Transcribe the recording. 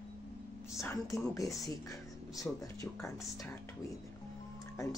Something basic so that you can start with. And